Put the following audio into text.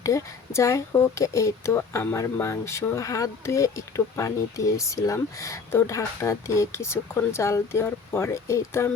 যাই হোক, এই তো আমার মাংস হাত ধুয়ে একটু পানি দিয়েছিলাম, তো ঢাকনা দিয়ে কিছুক্ষণ জাল দেওয়ার পর এই তো আমি।